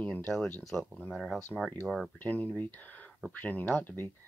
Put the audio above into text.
Intelligence level, no matter how smart you are or pretending to be or pretending not to be.